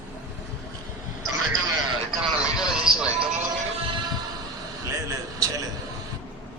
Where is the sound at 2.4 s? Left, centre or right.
Centre.